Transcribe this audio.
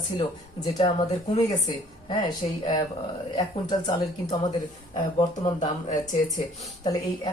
ছিল যেটা আমাদের কমে গেছে। হ্যাঁ, সেই 1 কুইন্টাল চালের কিন্তু আমাদের বর্তমান দাম চেয়েছে। তাহলে এই